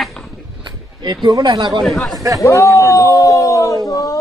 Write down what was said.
Edo meneh lakone.